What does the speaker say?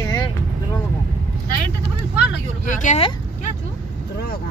ये क्या है?